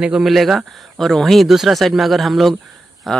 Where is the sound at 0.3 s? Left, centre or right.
Centre.